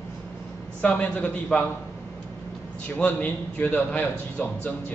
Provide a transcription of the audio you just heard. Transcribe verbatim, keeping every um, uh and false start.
上面这个地方，请问您觉得它有几种增减？